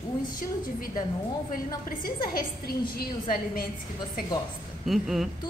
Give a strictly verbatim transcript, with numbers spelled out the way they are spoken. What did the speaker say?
O estilo de vida novo, ele não precisa restringir os alimentos que você gosta. Uhum.